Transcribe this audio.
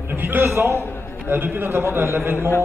Depuis 2 ans, depuis notamment l'avènement.